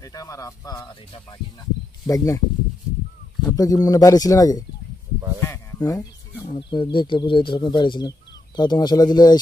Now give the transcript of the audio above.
এটা আমার আব্বা আর এটা বাগিনা। বাগনা। আপনি কি মনে বাইরে ছিলেন আগে? হ্যাঁ, আপনি দেখলে বুঝে যেত আপনি বাইরে ছিলেন। তা তো মাসাল্লাহ দিলে।